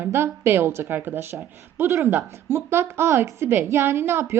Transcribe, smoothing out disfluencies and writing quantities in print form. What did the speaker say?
Da B olacak arkadaşlar. Bu durumda mutlak A eksi B yani ne yapıyor?